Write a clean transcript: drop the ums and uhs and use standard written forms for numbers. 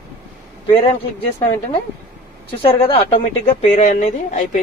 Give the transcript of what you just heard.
పేరు అని క్లిక్ చేసిన వెంటనే చూసారు కదా, ఆటోమేటిక్గా పేరు అనేది అయిపోయింది.